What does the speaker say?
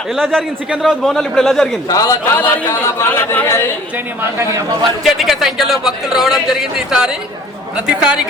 ఎలా జరిగింది సికింద్రాబాద్ బోనాలు? ఇప్పుడు ఎలా జరిగింది? చాలా చాలా చాలా బాగా జరిగాయి. అత్యధిక సంఖ్యలో భక్తులు రావడం జరిగింది ఈసారి. ప్రతిసారి.